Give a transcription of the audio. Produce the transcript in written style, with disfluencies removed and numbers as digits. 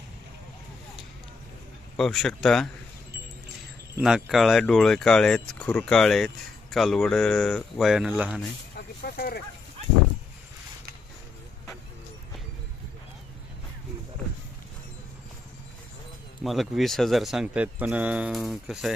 पाहू शकता, नाक काळा आहे, डोळे काळे आहेत, खूर काळे आहेत, कालवड वयानं लहान आहे. मालक 20,000 सांगतायत, पण कसं आहे.